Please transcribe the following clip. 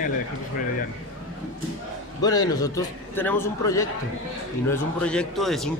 Al equipo Herediano. Bueno, y nosotros tenemos un proyecto, y no es un proyecto de 5